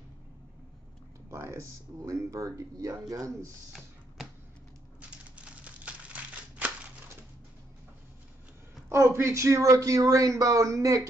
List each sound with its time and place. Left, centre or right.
1.3 s speech: right
5.4 s crumpling: centre
8.8 s speech: right